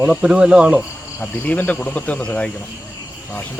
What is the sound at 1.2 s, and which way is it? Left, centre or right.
Speech, left.